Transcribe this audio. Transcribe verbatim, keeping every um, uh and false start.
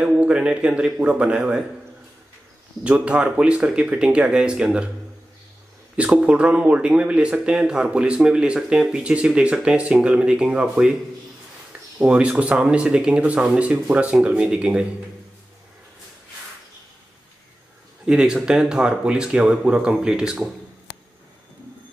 वो ग्रेनाइट के अंदर ही पूरा बनाया हुआ है, जो धार पॉलिश करके फिटिंग किया गया है इसके अंदर। इसको full round moulding में भी ले सकते हैं, धार पॉलिश में भी ले सकते हैं। पीछे से भी देख सकते हैं, सिंगल में देखेंगे आपको ये, और इसको सामने से देखेंगे तो सामने से भी पूरा सिंगल में ही देखेंगे। ये देख सकते हैं धार पॉलिश किया हुआ है पूरा कंप्लीट इसको।